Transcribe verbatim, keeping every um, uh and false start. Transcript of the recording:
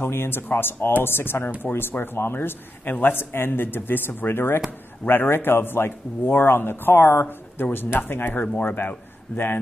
Across all six hundred forty square kilometers, and let's end the divisive rhetoric, rhetoric of like war on the car. There was nothing I heard more about than